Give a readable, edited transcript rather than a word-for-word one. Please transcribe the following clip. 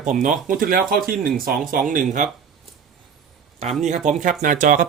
ผมเนาะงวดที่แล้วเข้าที่ 1221 ครับ ตามนี้ครับผมแคปหน้าจอครับ